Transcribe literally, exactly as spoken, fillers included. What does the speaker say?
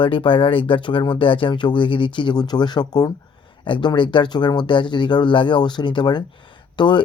Quality পায়রা রেগদার চোখের মধ্যে আছে, আমি চোখ দেখিয়ে দিচ্ছি, দেখুন চোখের শখ করুন, একদম রেগদার চোখের মধ্যে আছে। যদি কারোর লাগে অবশ্যই নিতে পারেন। তো।